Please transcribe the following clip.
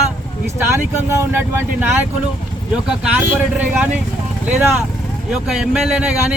ఈ స్థానికంగా ఉన్నటువంటి నాయకులు, ఈ యొక్క కార్పొరేటరే కానీ లేదా ఈ యొక్క ఎమ్మెల్యేనే కానీ.